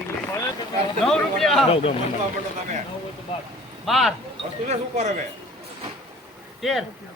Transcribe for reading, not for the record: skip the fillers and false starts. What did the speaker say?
9 રૂપિયા. 12. વસ્તુ છે સુપર હવે. 13.